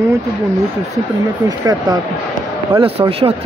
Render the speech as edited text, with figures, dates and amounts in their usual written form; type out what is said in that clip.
Muito bonito, simplesmente um espetáculo. Olha só, o short.